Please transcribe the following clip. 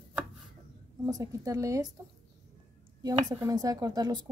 Vamos a quitarle esto y vamos a comenzar a cortar los